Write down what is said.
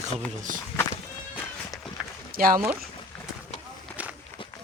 Kabul olsun. Yağmur.